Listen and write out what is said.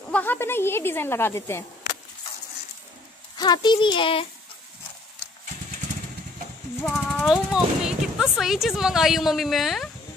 वहां पे ना ये डिजाइन लगा देते हैं। हाथी भी है। वाह मम्मी, कितना सही चीज मंगाई हूँ मम्मी मैं।